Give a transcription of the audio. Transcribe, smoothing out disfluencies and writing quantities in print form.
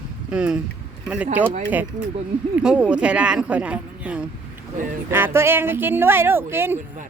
มันเลยจบแท้ ฮู้แท้ร้านข่อยนะ ตัวเองก็กินด้วยลูกกิน วัด